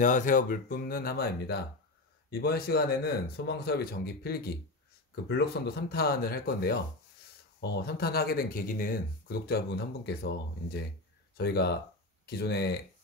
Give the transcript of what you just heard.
안녕하세요. 물 뿜는 하마입니다. 이번 시간에는 소망설비 전기 필기, 그 블록선도 3탄을 할 건데요. 3탄 하게 된 계기는 구독자분 한 분께서 이제 저희가 기존에